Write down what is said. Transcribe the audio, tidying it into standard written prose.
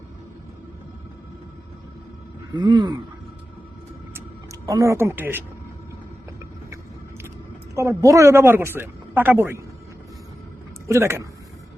অন্যরকম টেস্ট। আবার বড়ইও ব্যবহার করছে, পাকা বড়ই। বুঝে দেখেন।